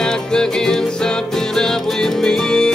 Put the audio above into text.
Cooking something up with me.